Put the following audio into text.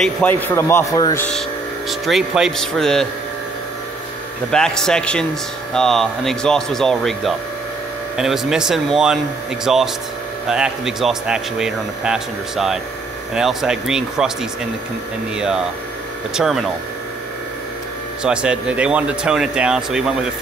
Straight pipes for the mufflers, straight pipes for the back sections, and the exhaust was all rigged up. And it was missing one exhaust, active exhaust actuator on the passenger side. And I also had green crusties in the terminal. So I said they wanted to tone it down, so we went with a